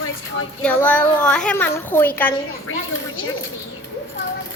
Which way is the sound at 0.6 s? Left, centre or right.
Centre.